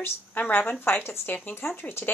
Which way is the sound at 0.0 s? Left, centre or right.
Left.